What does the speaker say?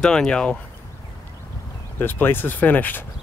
Done, y'all. This place is finished.